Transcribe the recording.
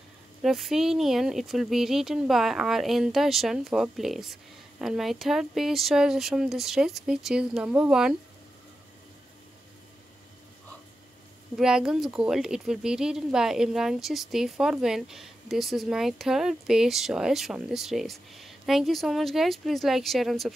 Raffinian. It will be written by R.N. Darshan for place. And my third base choice is from this race, which is number 1, Dragon's Gold. It will be written by Imran Chisti for win. This is my third base choice from this race. Thank you so much guys. Please like, share and subscribe.